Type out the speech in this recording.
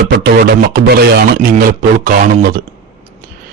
പ്പെട്ടവരുടെ മഖ്ബറയാണ് നിങ്ങളിപ്പോൾ കാണുന്നത്.